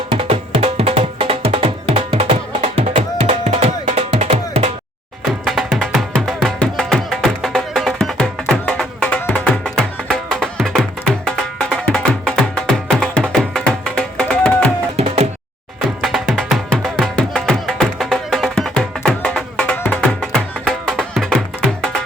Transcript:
(no speech)